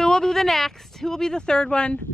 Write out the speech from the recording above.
Who will be the next? Who will be the third one?